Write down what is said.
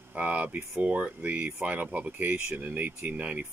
before the final publication in 1894.